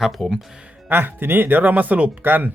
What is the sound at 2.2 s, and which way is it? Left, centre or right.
Speech, right.